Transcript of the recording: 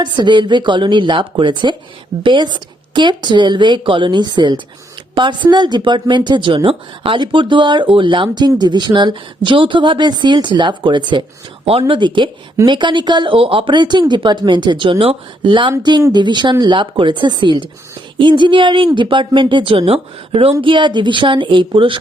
Railway colony লাভ করেছে Best Kept Railway Colony Shield। Personnel ডিপার্টমেন্টের জন্য আলিপুরদুয়ার ও লামডিং ডিভিশনাল যৌথভাবে শিল্ড লাভ করেছে। অন্যদিকে মেকানিক্যাল ও অপারেটিং ডিপার্টমেন্টের জন্য লামডিং ডিভিশন লাভ করেছে শিল্ড। ইঞ্জিনিয়ারিং ডিপার্টমেন্টের জন্য রঙ্গিয়া ডিভিশন এই পুরস্কার।